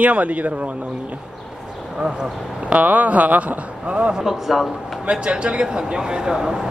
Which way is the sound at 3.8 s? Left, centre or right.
Right.